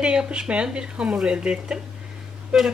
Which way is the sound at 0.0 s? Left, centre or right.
Centre.